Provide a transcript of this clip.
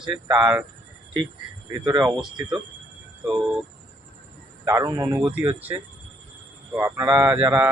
তার ঠিক ভেতরে অবস্থিত। তো দারুণ অনুভূতি হচ্ছে। তো আপনারা যারা